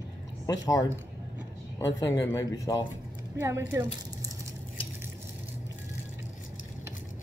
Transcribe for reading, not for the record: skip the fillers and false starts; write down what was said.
It's hard. I think it may be soft. Yeah, me too.